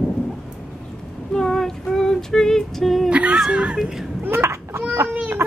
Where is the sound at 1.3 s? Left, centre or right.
Centre.